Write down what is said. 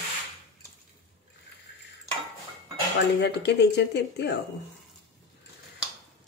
କଲିଜା ଟିକେ ଦେଇଛନ୍ତି ଏମିତି ଆଉ।